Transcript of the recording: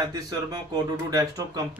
3500 रुपये में Core 2 desktop.